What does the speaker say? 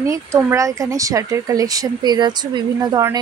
অনেক তোমরা এখানে শার্টের কালেকশন পেয়ে যাচ্ছ, বিভিন্ন ধরনের।